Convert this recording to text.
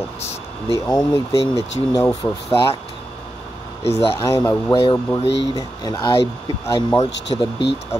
The only thing that you know for fact is that I am a rare breed, and I march to the beat of